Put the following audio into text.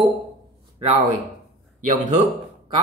Rồi dùng thước.